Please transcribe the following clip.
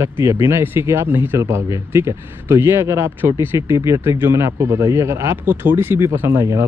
लगती है, बिना एसी के आप नहीं चल पाओगे, ठीक है। तो ये अगर आप छोटी सी टिप या ट्रिक जो मैंने आपको बताई है, अगर आपको थोड़ी सी भी पसंद आई है ना।